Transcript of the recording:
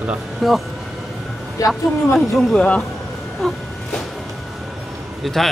약 종류만 이 정도야. 다.